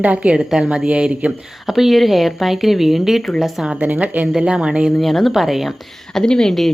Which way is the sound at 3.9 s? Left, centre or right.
Right.